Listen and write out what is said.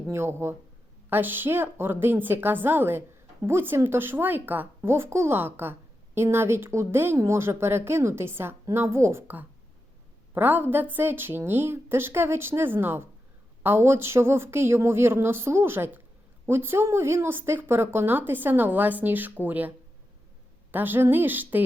Нього. А ще ординці казали, буцімто Швайка вовкулака і навіть удень може перекинутися на вовка. Правда це чи ні, Тишкевич не знав. А от що вовки йому вірно служать, у цьому він устиг переконатися на власній шкурі. Та жени ж ти,